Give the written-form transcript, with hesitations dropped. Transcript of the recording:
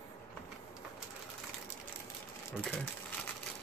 Okay.